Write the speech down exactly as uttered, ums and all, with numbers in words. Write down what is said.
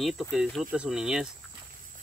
Niñito que disfrute su niñez.